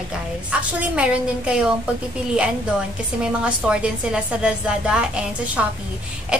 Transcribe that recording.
Guys. Actually, meron din kayong pagpipilian doon kasi may mga store din sila sa Lazada and sa Shopee.